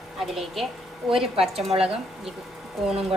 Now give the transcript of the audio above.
അതിലേക്ക് ഒരു പച്ചമുളകും ഈ കൂണും കൂടെ.